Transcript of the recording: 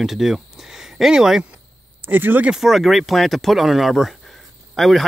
To do. Anyway, if you're looking for a great plant to put on an arbor, I would